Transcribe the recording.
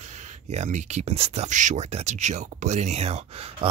Yeah, me keeping stuff short, that's a joke. But anyhow,